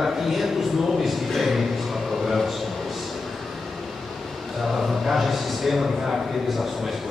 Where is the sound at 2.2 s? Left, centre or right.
Centre.